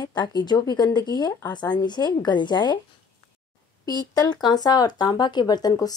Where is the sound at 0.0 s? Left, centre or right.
Left.